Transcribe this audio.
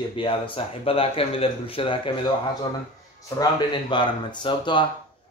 Bii'ada saaxiibadaa kamida, bulshada kamida, waxaas oo dhan surrounding environment, sababtoo ah.